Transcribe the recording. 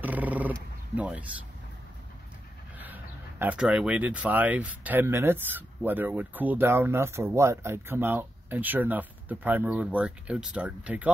noise. After I waited 5-10 minutes, whether it would cool down enough or what, I'd come out and sure enough, the primer would work. It would start and take off.